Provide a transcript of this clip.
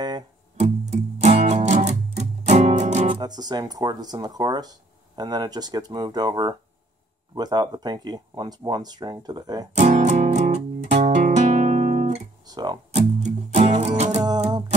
A. That's the same chord that's in the chorus, and then it just gets moved over without the pinky, one string to the A. So, give it up.